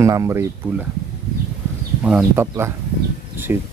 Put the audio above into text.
6.000 lah. Mantap lah. Si.